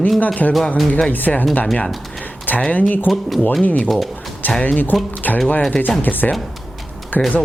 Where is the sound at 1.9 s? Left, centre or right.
Centre.